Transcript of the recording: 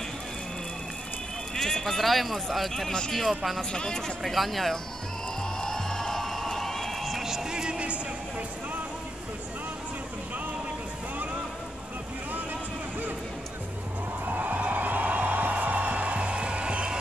Če se pa zdravimo z alternativo, pa nas na koncu še preganjajo. Za 40 poslank in poslancev Državnega zbora nabiralec prahu.